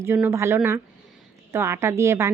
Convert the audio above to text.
জন্য ভালো না। তো আটা দিয়ে।